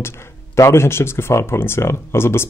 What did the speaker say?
Dadurch entsteht das Gefahrenpotenzial. Also das